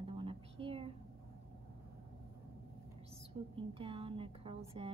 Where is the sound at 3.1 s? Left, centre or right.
Right.